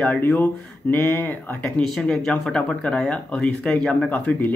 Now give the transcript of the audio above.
DRDO ने technician का exam फटाफट कराया और इसका एग्जाम में काफ़ी डिले।